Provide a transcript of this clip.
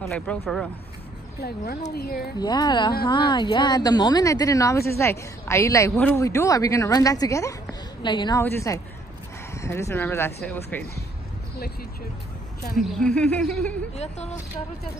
I was like, bro, for real. Like, run over here. Yeah, yeah. At the moment, I didn't know. I was just like, what do we do? Are we gonna run back together? Like, I was just like, I just remember that shit. It was crazy. Like, she tripped. Trying to get out. Mira todos los carros ya se.